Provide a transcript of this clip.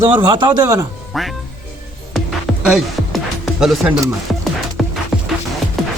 তোমার ভাতাও দেবে না। এই হ্যালো স্যান্ডেল মার।